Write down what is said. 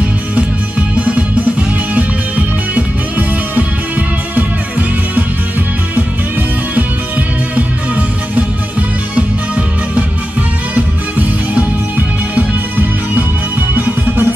(no speech)